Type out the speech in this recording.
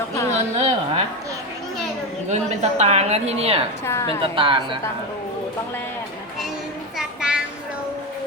มีเงินด้วยเหรอ นี่ไงหนูมี เงินเป็นสตางค์นะที่เนี่ย ใช่ เป็นสตางค์นะ สตางค์รูต้องแลกนะคะ เป็นสตางค์รู